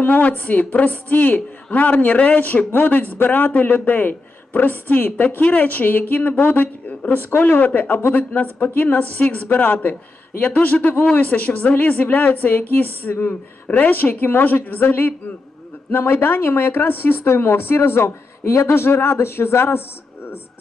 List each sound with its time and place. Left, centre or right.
0.0 s a woman's voice: left
2.7 s a woman's voice: left
7.0 s a woman's voice: left
13.3 s a woman's voice: left
18.5 s a man's voice: left